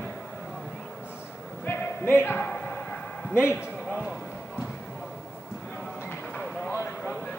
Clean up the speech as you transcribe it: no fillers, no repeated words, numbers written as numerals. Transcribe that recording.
Nate. Nate.